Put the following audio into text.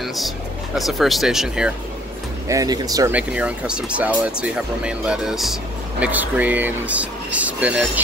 That's the first station here. And you can start making your own custom salad. So you have romaine lettuce, mixed greens, spinach.